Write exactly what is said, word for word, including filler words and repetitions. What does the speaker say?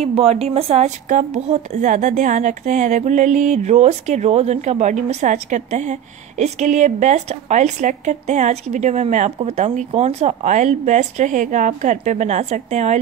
Body massage का बहुत ज़्यादा ध्यान रखते हैं, रेगुलरली रोज़ के रोज़ उनका बॉडी मसाज करते हैं। इसके लिए best oil select करते हैं। आज की वीडियो में मैं आपको बताऊंगी कौन सा ऑयल बेस्ट रहेगा, आप घर पे बना सकते हैं। ऑयल।